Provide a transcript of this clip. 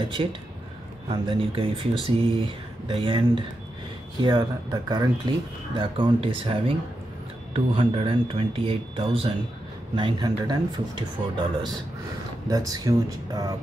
It, and then you can, if you see the end here, the currently the account is having $228,954. That's huge.